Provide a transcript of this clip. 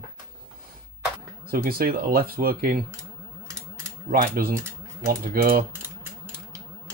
So we can see that the left's working, right doesn't want to go.